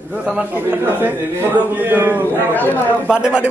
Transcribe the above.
আমার কেক কাটতেছে। Birthday party.